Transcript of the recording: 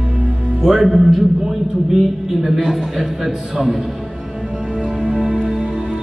Where are you going to be in the next EdFed Summit?